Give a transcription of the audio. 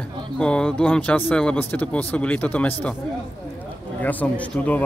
Po dlhom čase, lebo ste tu pôsobili toto mesto. Ja som študoval.